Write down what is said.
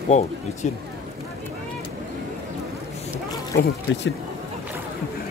Wow, licin. Oh, licin.